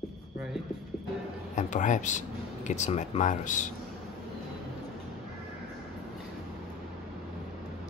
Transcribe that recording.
Right. And perhaps get some admirers.